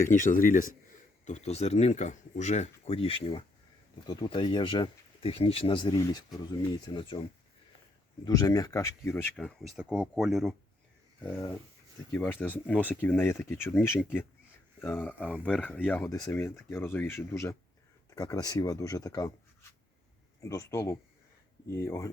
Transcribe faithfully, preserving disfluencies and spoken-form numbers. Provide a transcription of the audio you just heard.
Технічна зрілість, тобто зернинка вже коричнева. Тобто тут є вже технічна зрілість, хто розуміється на цьому. Дуже м'яка шкірочка, ось такого кольору. Е, такі, бачите, носики в неї такі чорнішенькі, а верх ягоди самі такі розовіші. Дуже така красива, дуже така до столу. І